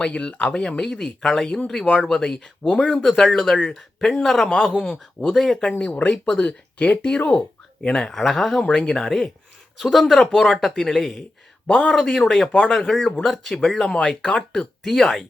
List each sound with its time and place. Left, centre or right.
0.0 s speech: left
5.6 s speech: centre
8.1 s speech: centre